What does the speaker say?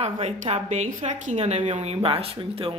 Vai tá bem fraquinha, né, minha unha embaixo, então.